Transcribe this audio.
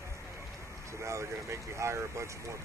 So now they're going to make me hire a bunch more.